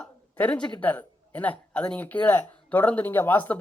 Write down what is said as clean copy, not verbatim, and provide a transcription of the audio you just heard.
தெரிஞ்சுக்கிட்டாரு. என்ன அதை நீங்கள் கீழே தொடர்ந்து நீங்கள் வாசித்து.